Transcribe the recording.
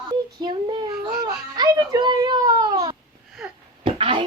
귀엽네요. 아이고, 좋아요. 아이.